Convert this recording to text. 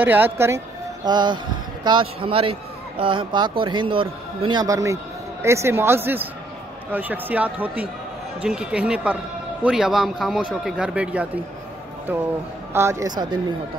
रियायत करें। काश हमारे पाक और हिंद और दुनिया भर में ऐसे मुअज़्ज़िज़ शख्सियात होती जिनके कहने पर पूरी आवाम खामोश होकर घर बैठ जाती, तो आज ऐसा दिन नहीं होता।